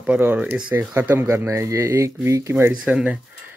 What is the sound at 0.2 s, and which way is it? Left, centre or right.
Speech, right.